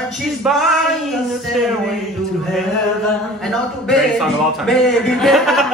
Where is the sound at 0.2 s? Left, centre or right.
Centre.